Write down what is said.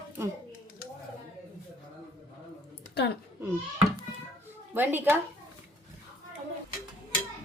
ம். காணும். ம், வெண்டிக்காய்.